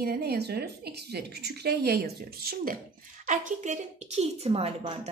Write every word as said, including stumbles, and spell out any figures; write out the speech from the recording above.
Yine ne yazıyoruz? X üzeri küçük r y yazıyoruz. Şimdi erkeklerin iki ihtimali vardı.